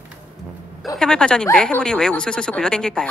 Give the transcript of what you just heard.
해물파전인데 해물이 왜 우수수수 굴러댕길까요?